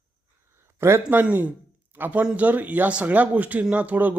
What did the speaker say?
प्रयत्नांनी आपण जर या सगळ्या गोष्टींना थोडं.